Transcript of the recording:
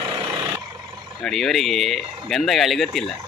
ನೋಡಿ, ಇವರಿಗೆ ಗಂಧಗಾಳಿ ಗೊತ್ತಿಲ್ಲ.